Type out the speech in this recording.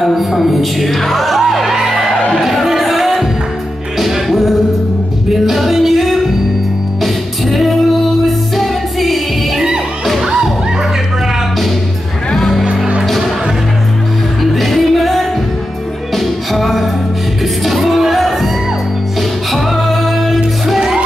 From your cheek. Darling, I will be loving you till we're 70. Work it, Brad. Baby, my heart could still fall as hard.